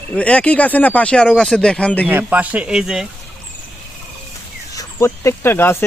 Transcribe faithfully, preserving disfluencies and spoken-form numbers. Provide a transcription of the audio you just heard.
একই গাছে না পাশে আরো গাছে দেখান দেখি। হ্যাঁ, পাশে এই যে প্রত্যেকটা গাছে।